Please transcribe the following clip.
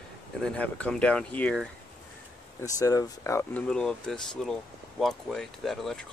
and then have it come down here instead of out in the middle of this little walkway to that electrical.